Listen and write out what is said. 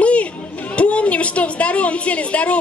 Мы помним, что в здоровом теле здоровый.